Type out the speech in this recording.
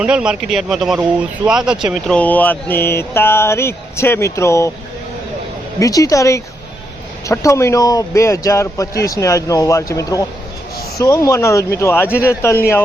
Gondal market યાર્ડમાં તમારું સ્વાગત છે મિત્રો. આજની તારીખ છે મિત્રો બીજી તારીખ, છઠ્ઠો મહિનો 2025ને આજનો વાર છે મિત્રો, સોમવારના રોજ મિત્રો આજે જે તલની આવક.